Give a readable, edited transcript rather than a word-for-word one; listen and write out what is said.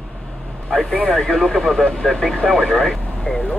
I think you're looking for the big sandwich, right? Hello.